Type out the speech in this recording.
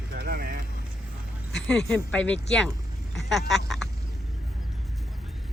ไปไม่เกี้ยง